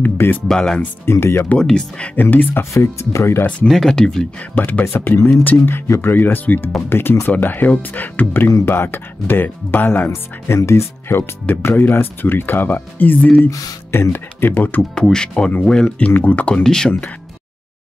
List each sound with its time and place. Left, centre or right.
0.0 s speech: left
0.5 s speech: centre
1.2 s speech: left
1.5 s speech: centre
2.7 s speech: left
3.6 s speech: centre
4.4 s speech: left
4.8 s speech: left
10.0 s speech: left
13.5 s speech: left
14.1 s speech: left
14.8 s speech: centre
16.1 s speech: left
16.6 s speech: centre